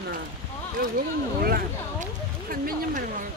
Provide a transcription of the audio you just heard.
이거 요건 몰라. 한 몇 년 만에.